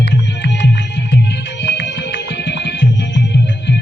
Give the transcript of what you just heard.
(no speech)